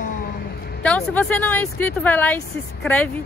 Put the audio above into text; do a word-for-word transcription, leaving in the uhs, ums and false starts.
Então, se você não é inscrito, vai lá e se inscreve.